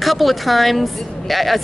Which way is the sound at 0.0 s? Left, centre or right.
Centre.